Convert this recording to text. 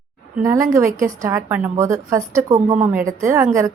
நலங்கு வைக்க ஸ்டார்ட் பண்ணும்போது ஃபஸ்ட்டு குங்குமம் எடுத்து அங்கே.